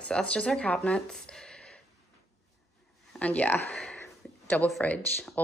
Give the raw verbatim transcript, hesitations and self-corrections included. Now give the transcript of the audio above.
So that's just our cabinets. And yeah, double fridge.